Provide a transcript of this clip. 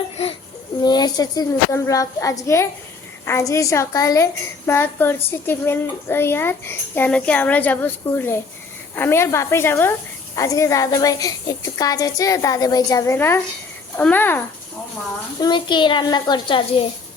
নিয়ে এসেছি নতুন ব্লগ। আজকে সকালে মা করছে টিফিন তৈয়ার, কেন কি আমরা যাব স্কুলে। আমি আর বাপে যাব। আজকে দাদাভাই একটু কাজ আছে, দাদাভাই যাবে না। ও মা, তুমি কি রান্না করছো আজকে?